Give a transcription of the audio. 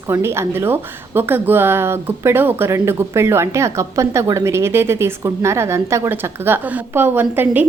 అందులో ఒక గుప్పెడో ఒక 2 గుప్పెళ్ళు అంటే ఆ కప్పు అంతా కూడా మీరు ఏదైతే తీసుకుంటున్నారో అదంతా కూడా చక్కగా ఒక ముప్పావు వంతండి.